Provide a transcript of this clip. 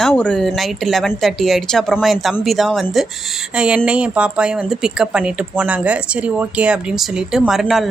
ஒரு நைட்டு 11:30 ஆகிடுச்சு. அப்புறமா என் தம்பி தான் வந்து என்னையும் என் பாப்பாயும் வந்து பிக்கப் பண்ணிட்டு போனாங்க. சரி ஓகே அப்படின்னு சொல்லிட்டு மறுநாள்.